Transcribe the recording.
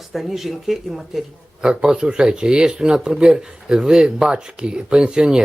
Остальні жінки і матері. Так, послушайте, если, например, вы бачки, пенсионер,